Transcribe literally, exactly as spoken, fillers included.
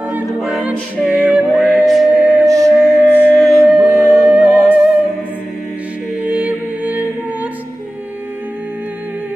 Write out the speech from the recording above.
And when she wakes, she will not fear. She will not fear.